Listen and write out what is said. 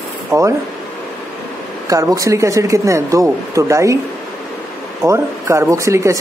और carboxylic acid कितने हैं, 2, तो डाई और कार्बोक्सिलिक एसिड।